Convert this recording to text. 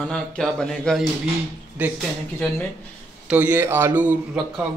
खाना क्या बनेगा ये भी देखते हैं किचन में। तो ये आलू रखा।